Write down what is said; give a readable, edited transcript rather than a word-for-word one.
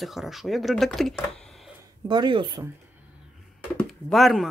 Хорошо. Я говорю, так ты Барьосу. Барма.